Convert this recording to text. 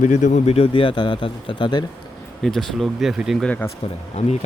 Video দেবো, video দিয়ে তারা তাদের নিজস্ব লোক দিয়ে ফিটিং করে কাজ করে। আমি।